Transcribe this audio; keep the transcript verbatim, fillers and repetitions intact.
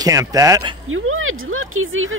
Camp that. You would. Look, he's even.